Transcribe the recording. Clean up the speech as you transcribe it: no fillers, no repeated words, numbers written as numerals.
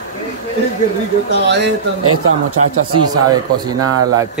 Qué rico estaba esto, ¿no? Esta muchacha sí sabe cocinar, la